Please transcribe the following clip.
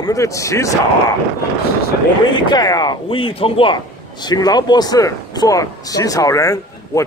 我们这个起草啊，我们一概啊无意通过，请劳博士做起草人，我。